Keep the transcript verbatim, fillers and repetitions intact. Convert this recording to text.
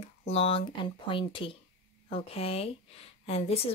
Long and pointy, okay? And this is